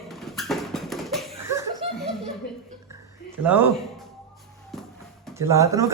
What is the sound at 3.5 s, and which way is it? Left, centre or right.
Speech, centre.